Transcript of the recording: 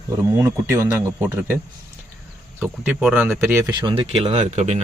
ஒரு 3 குட்டி வந்து அங்கே போட்டிருக்கு. ஸோ குட்டி போடுற அந்த பெரிய ஃபிஷ் வந்து கீழே தான் இருக்குது அப்படின்னு.